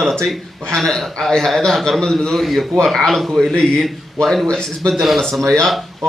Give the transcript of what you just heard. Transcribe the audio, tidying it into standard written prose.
Dhalatay, waxaana ay hay-adaha Qaramada Midoobey iyo kuwa caalamkuba ay leeyihiin waa in wax isbedela la sameeyaa oo.